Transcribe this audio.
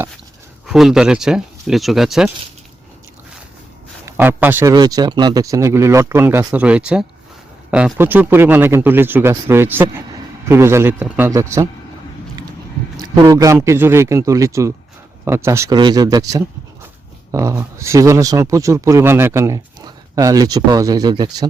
ফুল ধরেছে লিচু গাছের। আর পাশে রয়েছে আপনারা দেখছেন এগুলি লটকন গাছ রয়েছে। প্রচুর পরিমাণে কিন্তু লিচু গাছ রয়েছে ফিরোজালিতে, আপনারা দেখছেন পুরো গ্রামটি জুড়ে কিন্তু লিচু চাষ করে। এই যে দেখছেন সিজনের সময় প্রচুর পরিমাণে এখানে লিচু পাওয়া যায়, যে দেখছেন।